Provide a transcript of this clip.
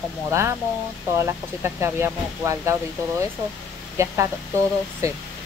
Acomodamos todas las cositas que habíamos guardado y todo eso. Ya está todo set.